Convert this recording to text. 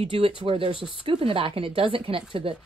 You do it to where there's a scoop in the back and it doesn't connect to the